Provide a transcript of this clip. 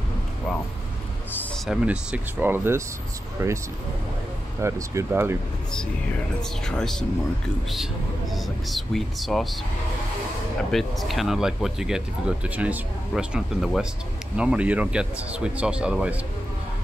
Wow. 76 for all of this. It's crazy. That is good value. Let's see here. Let's try some more goose. This is like sweet sauce. A bit kind of like what you get if you go to a Chinese restaurant in the West. Normally you don't get sweet sauce otherwise.